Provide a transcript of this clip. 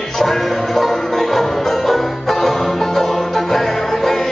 Cherry.